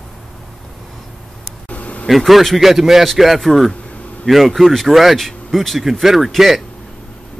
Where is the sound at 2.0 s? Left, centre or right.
Centre.